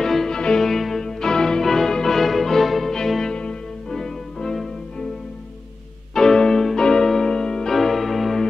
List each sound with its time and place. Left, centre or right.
0.0 s music: centre
0.7 s music: centre
3.3 s music: left
3.9 s music: centre
6.1 s music: centre